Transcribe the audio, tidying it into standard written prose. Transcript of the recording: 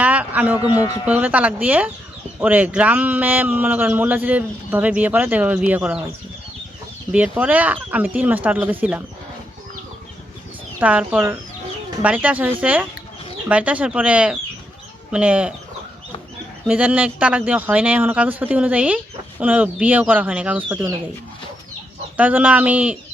আমি ওকে মৌখিকভাবে তালাক দিয়ে ওরে গ্রামে মনে করেন মোল্লা যেভাবে বিয়ে করে সেভাবে বিয়ে করা হয়েছে। বিয়ের পরে আমি 3 মাস তার লগে ছিলাম। তারপর বাড়িতে আসা হয়েছে। বাড়িতে আসার পরে মানে মিজান তালাক দেওয়া হয় নাই এখনও কাগজপাতি অনুযায়ী, ওনার বিয়েও করা হয়নি কাগজপাতি অনুযায়ী। তার জন্য আমি।